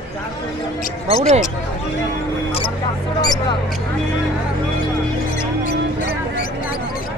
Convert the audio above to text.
বাবুরে।